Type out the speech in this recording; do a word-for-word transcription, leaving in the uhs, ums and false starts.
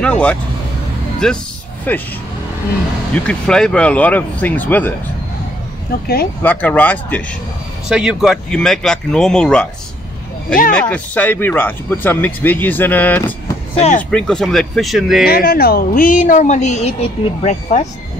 Know what? This fish, you could flavor a lot of things with it, Okay. like a rice dish. So you've got, you make like normal rice. And you Yeah. make a savory rice. You put some mixed veggies in it, and you sprinkle some of that fish in there. No, no, no. We normally eat it with breakfast.